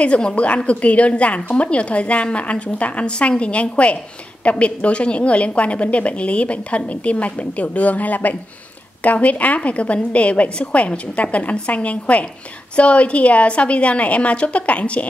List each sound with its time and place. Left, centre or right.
0.0 s a woman's voice: left